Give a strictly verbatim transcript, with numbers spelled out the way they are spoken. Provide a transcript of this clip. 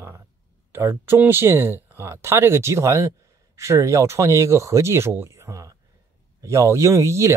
啊。而中信啊，它这个集团是要创建一个核技术啊，要应用于医疗。